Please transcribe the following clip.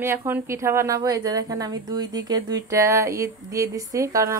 আমি এখন পিঠা বানাবো। এই যে দেখেন আমি দুই দিকে দুইটা দিয়ে দিচ্ছি, কারণ।